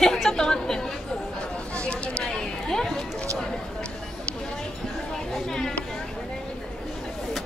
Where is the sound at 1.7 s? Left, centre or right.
Left.